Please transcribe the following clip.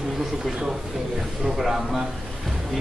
Su questo programma.